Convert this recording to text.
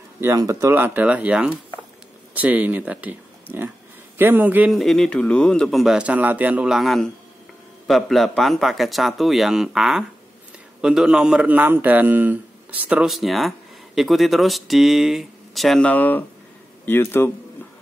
Yang betul adalah yang C ini tadi ya. Oke, mungkin ini dulu untuk pembahasan latihan ulangan bab 8 paket 1 yang A. Untuk nomor 6 dan seterusnya, ikuti terus di channel YouTube.